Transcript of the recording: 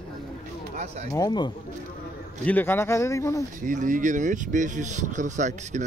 Nomi? Yili qanaqa dedik buni? Yili 23, 548.